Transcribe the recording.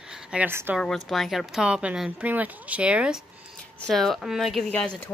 I got a Star Wars blanket up top and then pretty much chairs. So I'm gonna give you guys a tour.